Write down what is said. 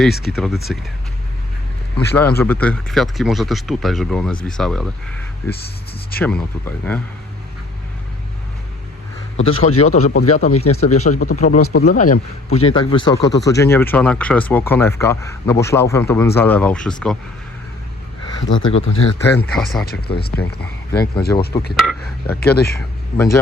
Wiejski tradycyjny. Myślałem, żeby te kwiatki może też tutaj, żeby one zwisały, ale jest ciemno tutaj, nie? To też chodzi o to, że pod wiatą ich nie chcę wieszać, bo to problem z podlewaniem. Później tak wysoko to codziennie by trzeba na krzesło konewka, no bo szlaufem to bym zalewał wszystko. Dlatego to nie, ten tasaczek to jest piękne, piękne dzieło sztuki. Jak kiedyś będziemy